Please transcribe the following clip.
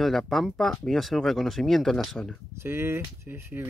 De La Pampa vino a hacer un reconocimiento en la zona. Sí.